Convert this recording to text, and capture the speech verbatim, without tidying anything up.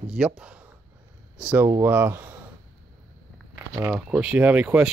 Yep. So, uh, uh, of course, you have any questions,